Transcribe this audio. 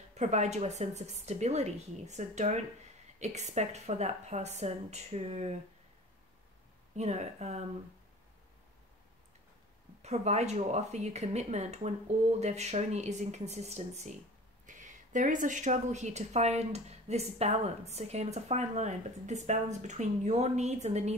provide you a sense of stability here. So don't expect for that person to provide you or offer you commitment when all they've shown you is inconsistency. There is a struggle here to find this balance, okay, and it's a fine line, but this balance between your needs and the needs